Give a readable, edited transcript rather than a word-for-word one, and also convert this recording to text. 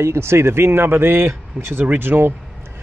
You can see the VIN number there, which is original.